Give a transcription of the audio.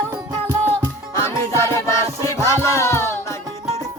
কালো। আমি যারে বাসি ভালো। নাগিনীর।